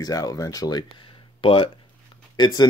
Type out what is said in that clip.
Out eventually. But it's a